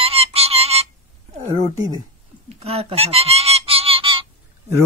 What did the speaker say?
रोटी दे। का कहा था?